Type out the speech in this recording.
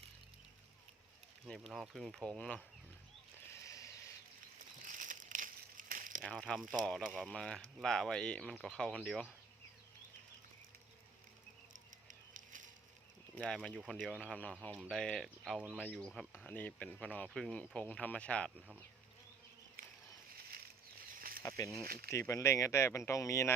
นี่เปิ้นฮ้องผึ้งโพรงเนาะ แต่เฮาทำต่อแล้วก็มาละไว้ มันก็เข้าคนเดียว ย้ายมาอยู่คนเดียวนะครับเนาะ เฮาบ่ได้เอามันมาอยู่ครับ อันนี้เป๋นเปิ้นฮ้องผึ้งโพรงธรรมชาตินะครับ ถ้าเป๋นตี้เปิ้นเลี้ยงแต๊ๆ มันต้องมีน